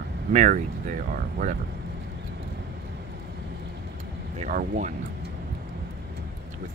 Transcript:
married, they are whatever. They are one with